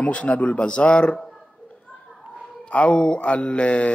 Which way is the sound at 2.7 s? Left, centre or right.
Left.